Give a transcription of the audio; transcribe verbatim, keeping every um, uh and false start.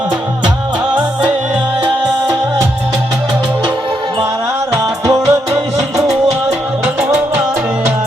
ગાવાને આયા. મારા રાઠોડની સિંધુ આજ રમવાને.